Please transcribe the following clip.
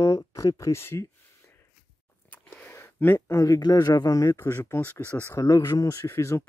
Très précis. Mais un réglage à 20 mètres, je pense que ça sera largement suffisant.